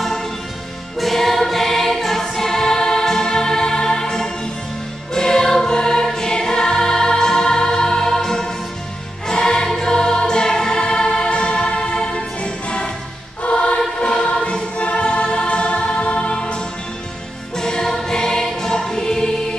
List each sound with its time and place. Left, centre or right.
0.9 s music: centre; by 12.9 s left
13.4 s choir: left
17.6 s music: centre